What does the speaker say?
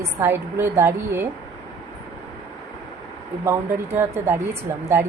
সাইডগুলোয় দাঁড়িয়ে, এই বাউন্ডারিটাতে দাঁড়িয়েছিলাম, দাঁড়িয়ে।